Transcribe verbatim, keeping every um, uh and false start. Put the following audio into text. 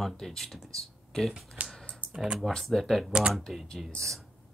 Advantage to this, okay? And what's that advantage is,